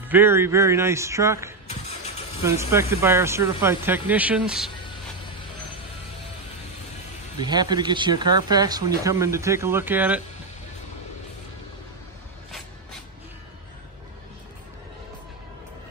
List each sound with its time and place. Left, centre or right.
0.1 s speech: centre
1.7 s vehicle: centre
2.4 s speech: centre
7.3 s speech: centre